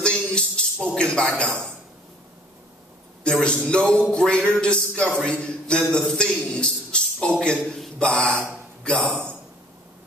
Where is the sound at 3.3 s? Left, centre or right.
Centre.